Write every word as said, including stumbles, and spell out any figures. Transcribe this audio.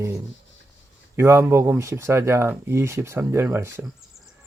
요한복음 십사 장 이십삼 절 말씀.